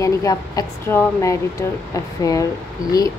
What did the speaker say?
यानी कि आप extra marital affair ये।